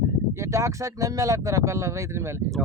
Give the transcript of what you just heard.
ಈ ಟ್ಯಾಕ್ಸ್ ಹಾಕಿ ನಮ್ಮ ಮೇಲೆ ಹಾಕ್ತಾರಪ್ಪ ಎಲ್ಲ ರೈತರ ಮೇಲೆ.